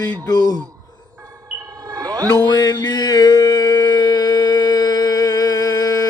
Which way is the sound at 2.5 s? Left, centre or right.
Left.